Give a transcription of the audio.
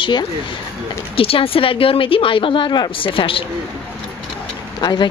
Geçen sefer görmediğim ayvalar var bu sefer. Ayva.